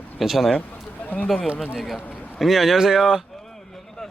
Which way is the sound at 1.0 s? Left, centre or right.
Left.